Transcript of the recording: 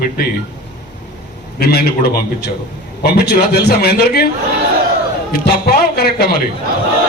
పెట్టి రిమాండ్ కూడా పంపించారు. పంపించారా తెలుసా మీ అందరికీ? ఇది తప్ప కరెక్టా మరి?